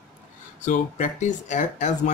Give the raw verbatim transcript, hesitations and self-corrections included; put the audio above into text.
So practice as much.